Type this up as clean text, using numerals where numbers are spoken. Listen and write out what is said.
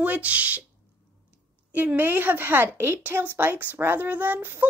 Which it may have had 8 tail spikes rather than 4.